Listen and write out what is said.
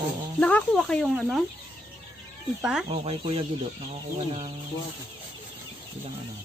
Nakakuha kayong ano? Ipa? Okay, Kuya Guido. Nakakuha ng ilang ano.